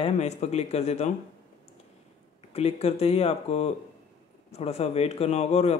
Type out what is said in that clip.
है, मैं इस पर क्लिक कर देता हूँ। क्लिक करते ही आपको थोड़ा सा वेट करना होगा और।